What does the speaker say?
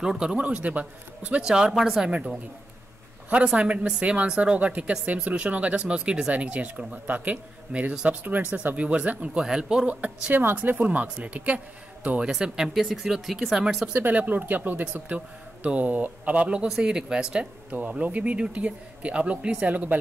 Upload करूँगा ना कुछ देर बाद, उसमें 4-5 असाइनमेंट होंगी, हर असाइनमेंट में सेम आंसर होगा, ठीक है, सेम सोल्यूशन होगा, जस्ट मैं उसकी डिजाइनिंग चेंज करूँगा ताकि मेरे जो सब स्टूडेंट्स हैं, सब व्यूवर्स हैं, उनको हेल्प हो और वो अच्छे मार्क्स ले, फुल मार्क्स ले, ठीक है। तो जैसे MTS 603 की असाइनमेंट सबसे पहले अपलोड किया, आप लोग देख सकते हो। तो अब आप लोगों से ही रिक्वेस्ट है, तो आप लोगों की भी ड्यूटी है कि आप लोग प्लीज़ चैनल को बेल।